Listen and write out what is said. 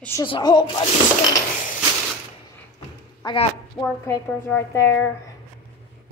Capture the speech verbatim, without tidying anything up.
It's just a whole bunch of stuff. I got work papers right there.